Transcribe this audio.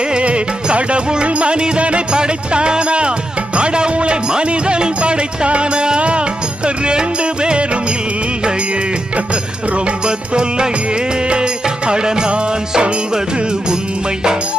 கடவுள் மனிதனை படைத்தானா, கடவுளை மனிதன் படைத்தானா? ரெண்டு பேரும் இல்லையே, ரொம்ப தொல்லையே. அட நான் சொல்வது உண்மை.